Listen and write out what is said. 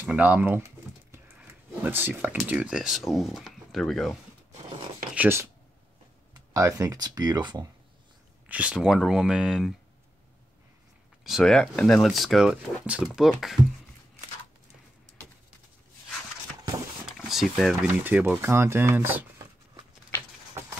Phenomenal. Let's see if I can do this. Oh, there we go. Just, I think it's beautiful. Just Wonder Woman. So yeah, and then let's go to the book. Let's see if they have any table of contents.